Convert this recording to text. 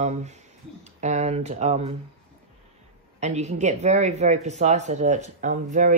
And you can get very, very precise at it, very